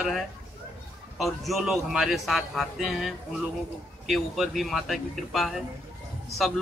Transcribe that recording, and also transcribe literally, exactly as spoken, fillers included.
है और जो लोग हमारे साथ आते हैं उन लोगों के ऊपर भी माता की कृपा है। सब।